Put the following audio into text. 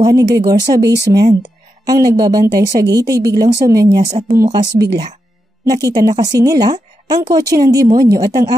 Ni Gregor sa basement. Ang nagbabantay sa gate ay biglang sumenyas at bumukas bigla. Nakita na kasi nila ang kotse ng demonyo at ang